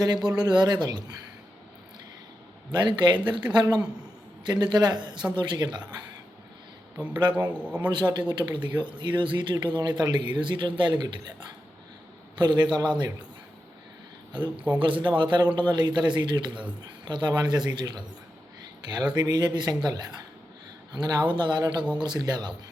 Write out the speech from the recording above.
പോലുള്ളവർ വേറെ തള്ളും. എന്നാലും കേന്ദ്രത്തിൽ ഭരണം ചെന്നിത്തല സന്തോഷിക്കണ്ട. ഇപ്പം ഇവിടെ കമ്മ്യൂണിസ്റ്റ് പാർട്ടി കുറ്റപ്പെടുത്തിക്കോ, 20 സീറ്റ് കിട്ടുമെന്ന് വേണമെങ്കിൽ തള്ളിക്കോ. 20 സീറ്റ് എന്തായാലും കിട്ടില്ല, വെറുതെ തള്ളാന്നേ ഉള്ളൂ. അത് കോൺഗ്രസിൻ്റെ മഹത്തരം കൊണ്ടൊന്നല്ല ഇത്ര സീറ്റ് കിട്ടുന്നത്, 10-15 സീറ്റ് കിട്ടുന്നത്. കേരളത്തിൽ BJP സ്ട്രെങ്തല്ല. അങ്ങനെ ആവുന്ന കാലഘട്ടം കോൺഗ്രസ് ഇല്ലാതാവും.